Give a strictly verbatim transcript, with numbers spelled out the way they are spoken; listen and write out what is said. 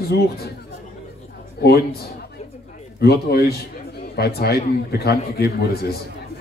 Gesucht und wird euch bei Zeiten bekannt gegeben, wo das ist.